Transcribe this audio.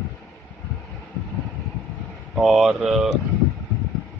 और।